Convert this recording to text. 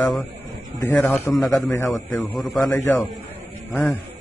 अब दे रहो तुम नगद में है, उतने वो रुपया ले जाओ हैं।